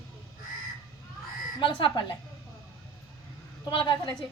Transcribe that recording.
मला सापडलाय. तुम्हाला काय करायचे?